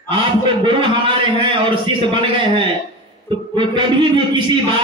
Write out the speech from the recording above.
आपको गुरु हमारे हैं और शिष्य बन गए हैं, तो कभी भी किसी बात।